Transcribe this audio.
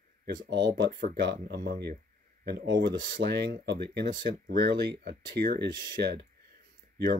is all but forgotten among you, and over the slaying of the innocent rarely a tear is shed. Your